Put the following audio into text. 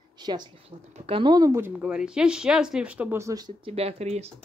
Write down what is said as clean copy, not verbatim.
Счастлив, ладно, по канону будем говорить. Я счастлив, чтобы услышать от тебя, Крис.